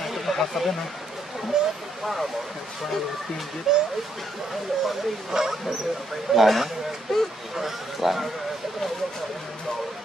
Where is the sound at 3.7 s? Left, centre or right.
Centre.